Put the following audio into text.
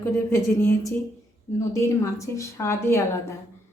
করে ভেজে নিয়েছি। নদীর মাছের স্বাদই আলাদা।